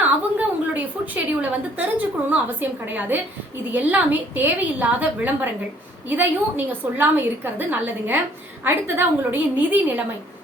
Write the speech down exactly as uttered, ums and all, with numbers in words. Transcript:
அவங்க உங்களுடைய ஃபுட் ஷெடியூலை வந்து தெரிஞ்சுக்கணும்னு அவசியம் கிடையாது. இது எல்லாமே தேவையில்லாத விளம்பரங்கள். இதையும் நீங்க சொல்லாம இருக்கிறது நல்லதுங்க. அடுத்ததா உங்களுடைய நிதி நிலைமை.